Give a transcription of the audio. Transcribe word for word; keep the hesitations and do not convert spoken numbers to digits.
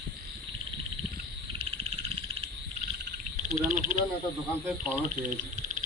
পুরানো পুরানো একটা দোকান থেকে কমে পেয়েছি।